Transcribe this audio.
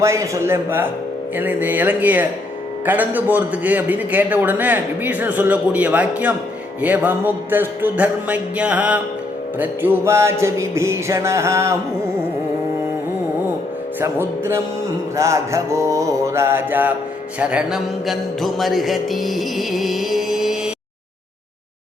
உபாயம் சொல்லேன்பா என்ன இந்த இலங்கையை கடந்து போகிறதுக்கு அப்படின்னு கேட்ட உடனே விபீஷணன் சொல்லக்கூடிய வாக்கியம், ஏவமுக்தஸ்து தர்மஜா பிரத்யுவாச்ச விபீஷணா சமுத்திரம் ராகவோ ராஜா சரணம் கந்துமர்ஹதி.